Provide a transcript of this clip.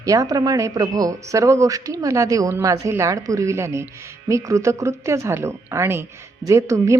याप्रमाणे प्रभो, सर्व गोष्टी मला देऊन माझे लाड पुरविल्याने मी कृतकृत्य झालो आणि जे तुम्ही.